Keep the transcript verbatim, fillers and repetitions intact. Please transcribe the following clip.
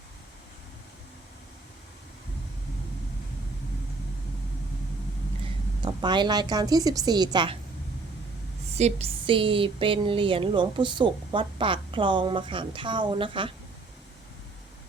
ต่อไปรายการที่สิบสี่จ้ะ สิบสี่เป็นเหรียญหลวงปู่สุขวัดปากคลองมะขามเท่านะคะ